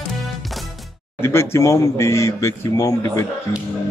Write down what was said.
Di bëgg ci moom, di bëgg ci moom, di bëgg ci.